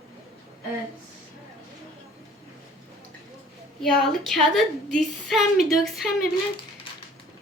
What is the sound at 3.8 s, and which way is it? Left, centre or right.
A woman's voice, centre.